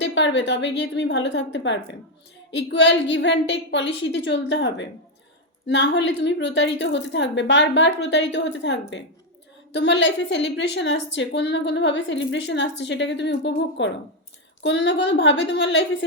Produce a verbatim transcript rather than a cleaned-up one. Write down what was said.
পারবে, তবে গিয়ে তুমি ভালো থাকতে পারবে। Equal give and take পলিসিতে চলতে হবে, না হলে তুমি প্রতারিত হতে থাকবে, বারবার প্রতারিত হতে থাকবে। তোমার লাইফে সেলিব্রেশন আসছে, কোনো না কোনোভাবে সেলিব্রেশন আসছে, সেটাকে তুমি উপভোগ করো। কোনো না কোনোভাবে তোমার লাইফে।